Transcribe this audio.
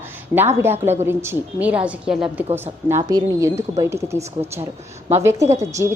నా విడాకుల గురించి మీ రాజకీయ లబ్ధి కోసం నా పేరుని ఎందుకు బయటికి తీసుకువచ్చారు? మా వ్యక్తిగత జీవితం.